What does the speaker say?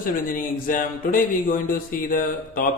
Civil Engineering exam. Today we are going to see the topic.